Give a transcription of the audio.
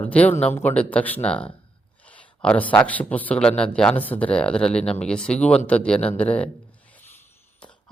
ದೇವ್ರು ನಂಬ್ಕೊಂಡಿದ್ದ ತಕ್ಷಣ ಅವರ ಸಾಕ್ಷಿ ಪುಸ್ತಕಗಳನ್ನು ಧ್ಯಾನಿಸಿದ್ರೆ ಅದರಲ್ಲಿ ನಮಗೆ ಸಿಗುವಂಥದ್ದು ಏನಂದರೆ,